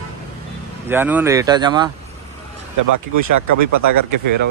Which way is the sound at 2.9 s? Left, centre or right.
Right.